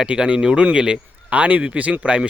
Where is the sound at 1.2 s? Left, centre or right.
Right.